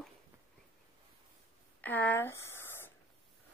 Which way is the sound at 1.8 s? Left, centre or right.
Centre.